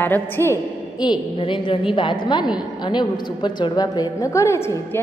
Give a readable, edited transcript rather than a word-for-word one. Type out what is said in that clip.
તારક છે એ નરેન્દ્રની વાત માની અને વૃક્ષ ઉપર ચડવા પ્રયત્ન કરે છે.